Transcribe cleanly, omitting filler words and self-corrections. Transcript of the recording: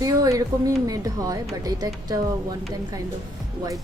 যদিও এরকমই মেড হয়, বাট এটা একটা one time kind of white.